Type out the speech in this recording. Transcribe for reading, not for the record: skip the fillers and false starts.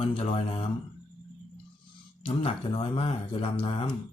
มันจะลอยน้ำ น้ำหนักจะน้อยมาก จะดำน้ำ